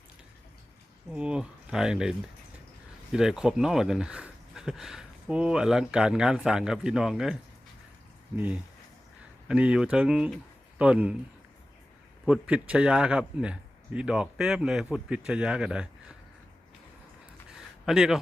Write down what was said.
โอ้ถ่ายอย่างไร ที่ได้ครบเนาะวันนั้นนะ โอ้อลังการงานสร้างครับพี่น้องเอ้ย นี่ อันนี้อยู่ถึงต้น พุทธพิชยาครับเนี่ยมีดอกเต็มเลยพุทธพิชยาก็ได้ อันนี้ก็